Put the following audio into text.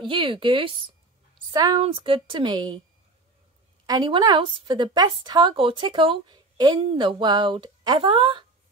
You, Goose? Sounds good to me. Anyone else for the best hug or tickle in the world ever?